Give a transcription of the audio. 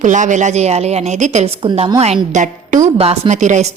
పులావ్ ఎలా చేయాలి అనేది తెలుసుకుందాము. And that basmati rice.